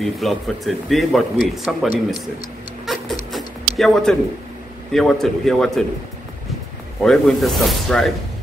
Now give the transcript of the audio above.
Vlog for today, but wait, somebody missing. Here what to do. Here what to do. Here what to do. Or you're going to subscribe.